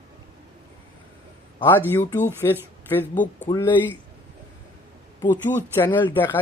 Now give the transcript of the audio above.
আজ YouTube, Facebook খুললেই প্রচুর চ্যানেল দেখা।